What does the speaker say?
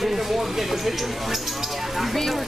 You're being